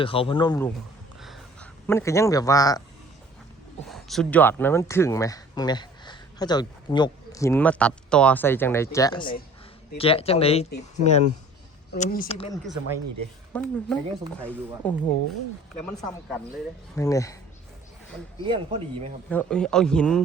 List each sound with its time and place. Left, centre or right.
0.0 s speech: centre
1.2 s a sound: centre
3.8 s speech: centre
13.5 s a man's voice: centre
18.4 s speech: centre
19.3 s a man's voice: centre